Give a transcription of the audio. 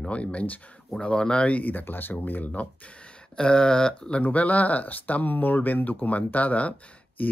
No? I menys una dona i de classe humil, no? La novel·la està molt ben documentada.